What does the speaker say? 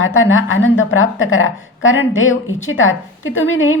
राहताना आनंद प्राप्त करा, कारण देव इच्छितात की तुम्ही नेहमी.